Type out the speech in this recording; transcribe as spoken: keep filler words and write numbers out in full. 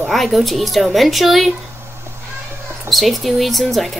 I go to East Elementary. For safety reasons, I can.